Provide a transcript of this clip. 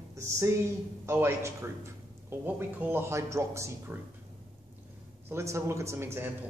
The COH group, or what we call a hydroxy group. So let's have a look at some examples.